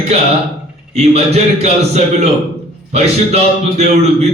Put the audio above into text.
ఇంకా ఈ మధ్యాహ్న కాల సమయంలో పరిశుద్ధాత్మ దేవుడు మీ.